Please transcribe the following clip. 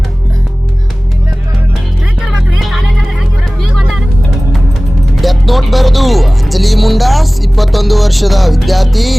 Death note ಬರೆದು ಅಂಜಲಿ ಮುಂಡಾಸ್, 21 ವರ್ಷದ ವಿದ್ಯಾರ್ಥಿ.